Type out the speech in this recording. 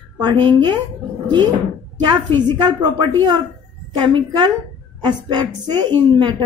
पढ़ेंगे कि क्या फिजिकल प्रॉपर्टी और केमिकल एस्पेक्ट से इन मैटर।